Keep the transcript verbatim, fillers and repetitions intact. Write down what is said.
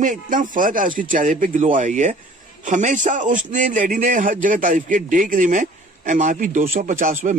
में इतना फर्क आया, उसके चेहरे पे ग्लो आई है। हमेशा उसने लेडी ने हर जगह तारीफ की। डे क्रीम है, M R P दो सौ पचास रुपए।